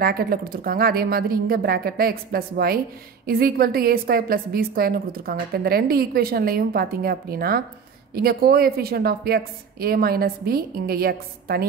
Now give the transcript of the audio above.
ப்ராக்கெட்டில் கொடுத்துருக்காங்க. அதே மாதிரி இங்கே ப்ராக்கெட்டில் x plus y is equal to a square plus b ஸ்கொயர்னு கொடுத்துருக்காங்க. இப்போ இந்த ரெண்டு ஈக்குவேஷன்லையும் பார்த்தீங்க அப்படின்னா இங்கே coefficient of x a minus b, இங்கே எக்ஸ் தனியாக.